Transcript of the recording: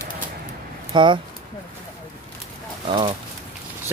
Huh? Oh.